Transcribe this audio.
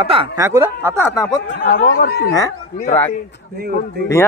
Ata, he kuda, ata, ata apot. He?